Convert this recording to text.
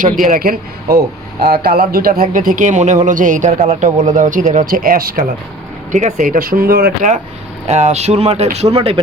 দিয়ে রাখেন। ও কালার দুটা থাকবে থেকে মনে হলো যে এইটার কালারটাও বলে দেওয়া উচিত। এটা হচ্ছে অ্যাশ কালার, ঠিক আছে? এটা সুন্দর একটা সুরমা টাইপের।